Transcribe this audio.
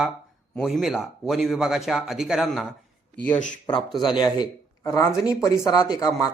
मोहिमेला वन विभागाच्या अधिकाऱ्यांना यश प्राप्त झाले आहे. रांजणी परिसरात एका.